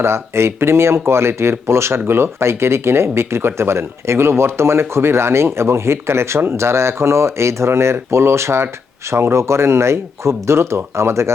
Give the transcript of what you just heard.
এই প্রিমিয়াম কোয়ালিটির পোলো শার্টগুলো পাইকারি কিনে বিক্রি করতে পারেন। এগুলো বর্তমানে খুবই রানিং এবং হিট কালেকশন। যারা এখনও এই ধরনের পোলো শার্ট সংগ্রহ করেন নাই, খুব দ্রুত আমাদের কাছ